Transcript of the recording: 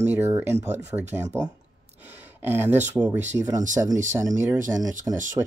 Meter input, for example. And this will receive it on 70 centimeters, and it's going to switch.